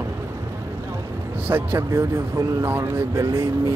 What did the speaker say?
Such a beautiful Norway, believe me.